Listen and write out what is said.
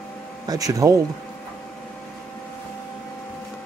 That should hold.